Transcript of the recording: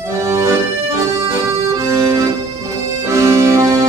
(no speech)